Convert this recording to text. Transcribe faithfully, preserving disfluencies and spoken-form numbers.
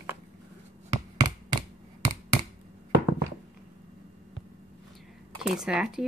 Okay, so after you